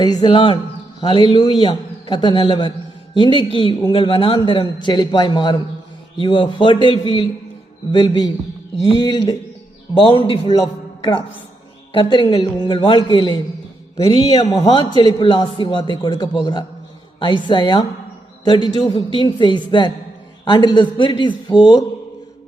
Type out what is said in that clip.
Praise the Lord. Hallelujah. கர்த்தர் நல்லவர். இன்றைக்கு உங்கள் வனாந்தரம் செழிப்பாய் மாறும். Your fertile field will be yield bountiful of crops. கர்த்தர் உங்கள் வாழ்க்கையிலே பெரிய மகா செழிப்புள்ள ஆசீர்வாதத்தை கொடுக்க போகிறார். Isaiah 32:15 says that until the Spirit is poured.